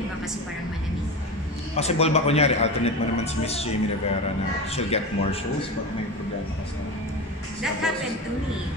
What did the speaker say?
Iba kasi parang malamig. Possible ba kunyari, alternate mo naman si Miss Jamie Rivera na she'll get more shows pag may problema ka sa That happened to me.